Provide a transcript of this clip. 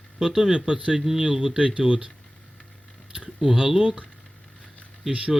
Потом я подсоединил вот эти вот уголок, еще.